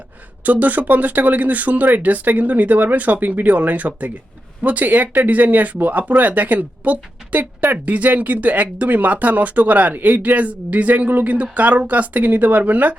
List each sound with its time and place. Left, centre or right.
0.4 s speech: right